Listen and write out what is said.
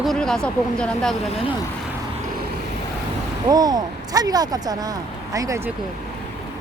대구를 가서 복음 전한다 그러면은 차비가 아깝잖아. 아니 그러니까 이제 그.